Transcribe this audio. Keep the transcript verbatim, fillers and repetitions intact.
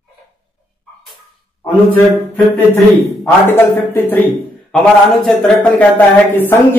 अनुच्छेद तिरेपन, आर्टिकल तिरेपन, हमारा अनुच्छेद तिरपन कहता है कि संघीय।